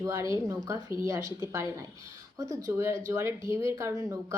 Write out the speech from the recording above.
জোয়ারে নৌকা ফিরিয়া আসিতে পারে নাই। হয়তো জোয়ারের ঢেউয়ের কারণে নৌকা।